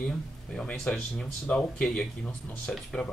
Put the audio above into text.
Vem uma mensagenzinha, você dá OK aqui no set para baixo.